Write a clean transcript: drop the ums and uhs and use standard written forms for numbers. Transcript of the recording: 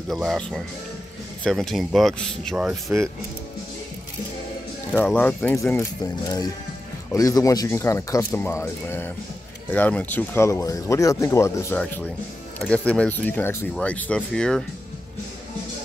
The last one. 17 bucks, Dri-FIT. Got a lot of things in this thing, man. Oh, these are the ones you can kind of customize, man. They got them in two colorways. What do y'all think about this, actually? I guess they made it so you can actually write stuff here.